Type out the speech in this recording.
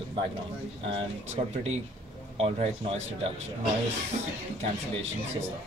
Background, and it's got pretty alright noise reduction, noise cancellation, so.